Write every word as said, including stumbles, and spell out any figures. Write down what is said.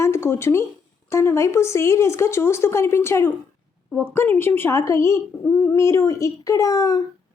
కూర్చుని తన వైపు సీరియస్గా చూస్తూ కనిపించాడు. ఒక్క నిమిషం షాక్ అయ్యి, మీరు ఇక్కడ?